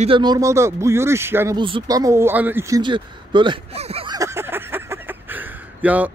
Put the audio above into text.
Bir de normalde bu yürüyüş, yani bu zıplama, o hani ikinci böyle ya.